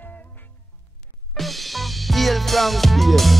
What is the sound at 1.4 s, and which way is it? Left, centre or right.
Music, centre.